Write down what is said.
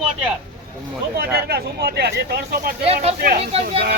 74 74 રૂપિયા, 74. એ 300 માં કરવાનો છે.